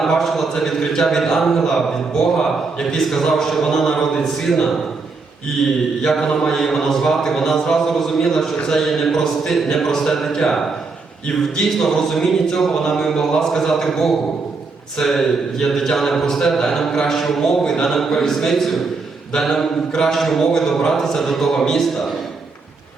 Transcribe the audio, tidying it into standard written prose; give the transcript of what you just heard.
Бачила це відкриття від ангела, від Бога, який сказав, що вона народить сина, і як вона має його назвати, вона зразу розуміла, що це є непросте дитя. І дійсно в розумінні цього вона могла сказати Богу: це є дитя непросте, дай нам кращі умови, дай нам колісницю, дай нам кращі умови добратися до того міста.